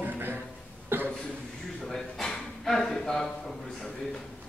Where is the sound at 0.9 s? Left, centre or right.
Right.